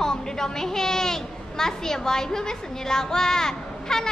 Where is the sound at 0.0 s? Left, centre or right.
Centre.